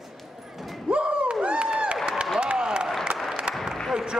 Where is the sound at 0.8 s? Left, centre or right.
Right.